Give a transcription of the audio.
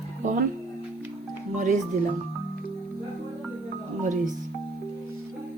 এখন মরিচ দিলাম, মরিচ।